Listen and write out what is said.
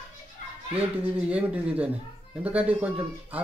ఏంటిది ఇది, ఏమిటిది ఇది అని. ఎందుకంటే కొంచెం.